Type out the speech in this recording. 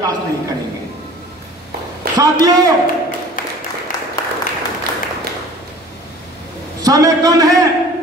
नहीं करेंगे। साथियों, समय कम है।